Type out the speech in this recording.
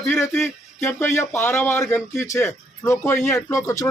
નથી રહેતી, કેમ કે અહીંયા પારાવાર ગંદકી છે. લોકો અહીંયા એટલો કચરો.